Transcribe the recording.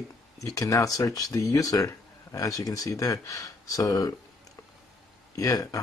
You can now search the user, as you can see there. So yeah.